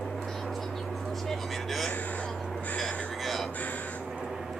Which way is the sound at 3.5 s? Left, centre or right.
Left.